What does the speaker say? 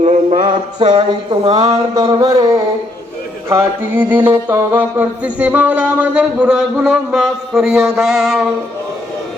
মাফ চাই তোমার দরবারে, খাটি দিলে তওবা করতেছি মাওলা, আমাদের গুনাহগুলো মাফ করিয়া দাও।